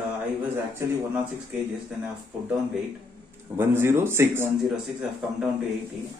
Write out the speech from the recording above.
I was actually 106 kgs, then I've put down weight. 106. 106, I've come down to 80.